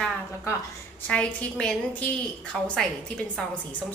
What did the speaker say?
าติ แล้วก็ใช้ทรีทเมนต์ที่เขาใส่ที่เป็นซองสีส้ม